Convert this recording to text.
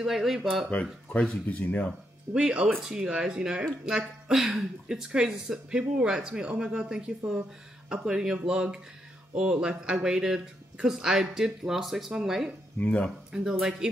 Lately, but Very crazy busy now. We owe it to you guys, you know? Like, it's crazy. So people will write to me, oh my god, thank you for uploading your vlog. Or like, I waited, because I did last week's one late. No. And they're like,